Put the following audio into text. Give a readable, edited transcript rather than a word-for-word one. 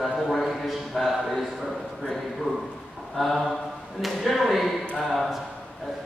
That whole recognition pathway is greatly improved. And then generally,